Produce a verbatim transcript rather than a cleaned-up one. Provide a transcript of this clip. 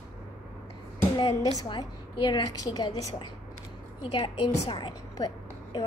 And then this way, you don't actually go this way. You go inside, but it